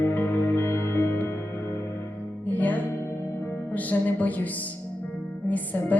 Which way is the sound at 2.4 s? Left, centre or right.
Left.